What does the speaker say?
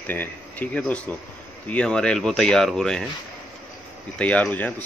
हैं। ठीक है दोस्तों, तो ये हमारे एल्बो तैयार हो रहे हैं, ये तैयार हो जाएं तो।